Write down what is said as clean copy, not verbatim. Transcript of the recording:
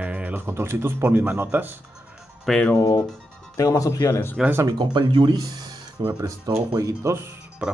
Los controlcitos por mis manotas. Pero tengo más opciones. Gracias a mi compa el Yuris, que me prestó jueguitos para